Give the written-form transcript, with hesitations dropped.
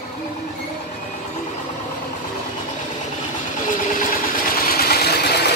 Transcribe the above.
(no speech)